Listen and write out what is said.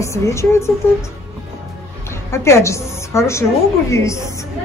Просвечивается тут. Опять же, с хорошей обувью, с